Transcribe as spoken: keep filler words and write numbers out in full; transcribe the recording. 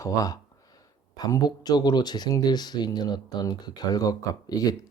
와 반복적으로 재생될 수 있는 어떤 그 결과값, 이게.